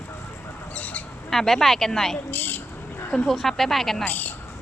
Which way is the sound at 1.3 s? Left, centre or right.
Centre.